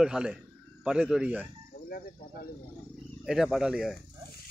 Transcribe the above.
ঢালে পাটালি তৈরি হয়, এটা পাটালি হয়।